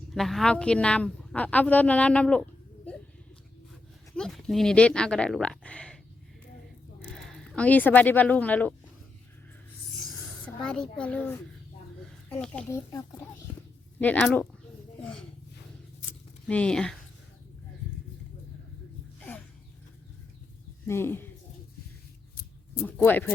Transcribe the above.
แล้วเฮากินน้ำเอาต้นน้ำลูก นี่เด็ดเอาก็ได้ลูกละเอาอีสบายดีป่ะลุงแล้วลูก สบายดีปะลูก อันนี้ก็ดีเอาก็ได้ เด็ดเอาลูก นี่อ่ะ นี่ มากล้วยเพิ่น